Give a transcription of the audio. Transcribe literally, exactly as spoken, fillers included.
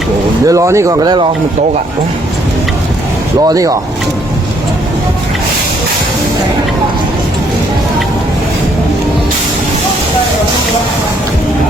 เดี๋ยวรอนี่ก่อนก็ได้รอมันโต๊ะอะ รอนี่ก่อน